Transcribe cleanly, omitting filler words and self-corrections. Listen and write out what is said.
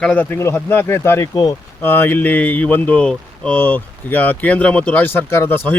ಕಳೆದ ತಿಂಗಳು 14ನೇ ತಾರೀಕು ಇಲ್ಲಿ ಈ ಒಂದು ಕೇಂದ್ರ ಮತ್ತು ರಾಜ್ಯ ಸರ್ಕಾರದ ಸಹಯೋಗ.